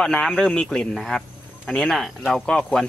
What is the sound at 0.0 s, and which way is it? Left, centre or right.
Speech, centre.